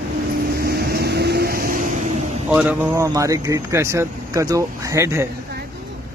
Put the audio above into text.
और अब हम हमारे गेट क्रशर का जो हेड है।